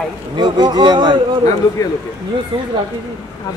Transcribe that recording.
New BGMI. Ma'am, look here, look here. New shoes Rakhi ji.